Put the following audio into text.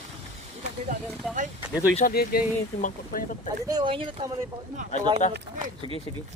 Dito isa, di, simangkot pa ito. Dito, iwain niyo na tama na. Ay, dito. Sige, sige.